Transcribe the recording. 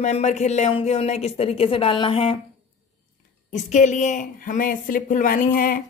Member खेल रहे होंगे उन्हें किस तरीके से डालना है। इसके लिए हमें स्लिप खुलवानी है।